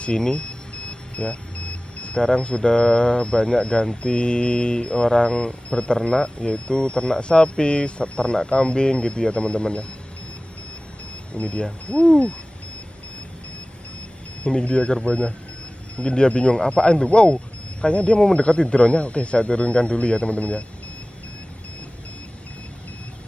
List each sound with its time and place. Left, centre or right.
0.0 s speech: left
11.3 s speech: left
14.4 s speech: left